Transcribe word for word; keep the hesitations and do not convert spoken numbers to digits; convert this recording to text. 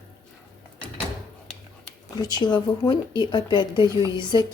Включила вогонь і опять даю їй.